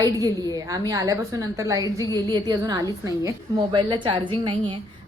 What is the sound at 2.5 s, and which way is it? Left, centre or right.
A woman's voice, centre.